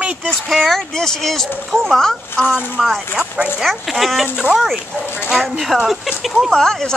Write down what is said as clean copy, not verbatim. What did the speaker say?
Meet this pair. This is Puma on my, yep, right there, and Rory. And Puma is